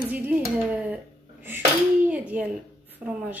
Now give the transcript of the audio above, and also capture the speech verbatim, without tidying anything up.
نزيد ليه شوية ديال فرماج.